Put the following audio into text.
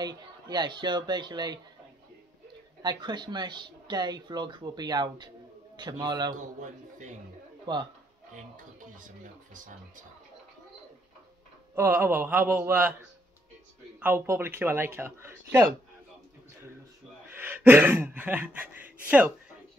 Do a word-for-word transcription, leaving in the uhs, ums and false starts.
Yeah, so basically, a Christmas Day vlog will be out tomorrow. Got one thing. What? Getting cookies and milk for Santa. Oh, oh well, I will, uh, I will probably kill her later. So, so.